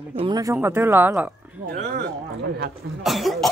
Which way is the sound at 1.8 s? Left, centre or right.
Right.